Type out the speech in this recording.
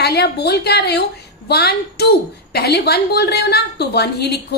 पहले आप बोल क्या रहे हो, 1 2, पहले 1 बोल रहे हो ना, तो 1 ही लिखो।